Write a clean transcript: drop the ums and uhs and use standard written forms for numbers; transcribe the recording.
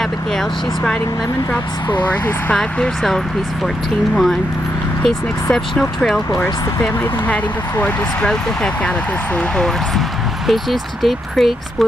Abigail. She's riding Lemon Drops 4. He's 5 years old. He's 14-1. He's an exceptional trail horse. The family that had him before just rode the heck out of this little horse. He's used to deep creeks,